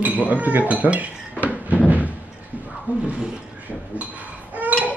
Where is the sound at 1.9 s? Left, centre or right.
Right.